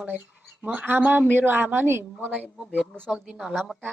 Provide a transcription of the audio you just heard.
मलाई। म आमा, मेरो आमा नि मलाई म भेट्नु सक्दिनँ होला, म।